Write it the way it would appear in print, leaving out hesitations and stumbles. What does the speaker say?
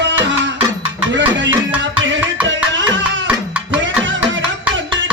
குழந்தை இல்லா பேருக்கெல்லாம் குழந்தை வரம்.